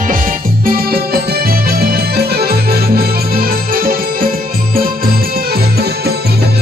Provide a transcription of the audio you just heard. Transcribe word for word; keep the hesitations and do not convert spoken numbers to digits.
(no speech)